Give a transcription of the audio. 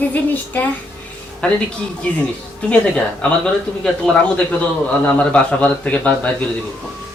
জিনিসটা। আরে এটা কি কি জিনিস? তুমি এটা কে আমার ঘরে? তুমি কে? তোমার আম্মু দেখলে তো আমার বাসা বাড়ির থেকে বাইর করে দিব।